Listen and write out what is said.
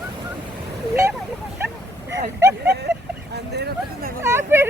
അന്നേരത്തിന്.